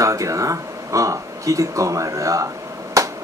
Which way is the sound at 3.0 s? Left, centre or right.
Right.